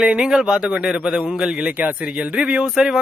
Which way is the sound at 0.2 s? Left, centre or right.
Centre.